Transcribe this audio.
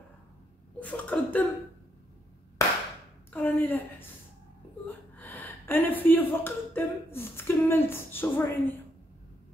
وفقر الدم راني لاباس والله. أنا فيا فقر الدم زدت كملت، شوفوا عينيا.